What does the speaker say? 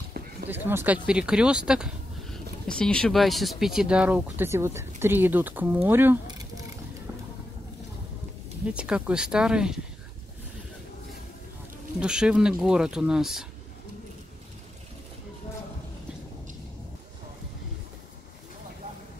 Здесь, можно сказать, перекресток. Если не ошибаюсь, из 5 дорог. Вот эти вот 3 идут к морю. Видите, какой старый душевный город у нас.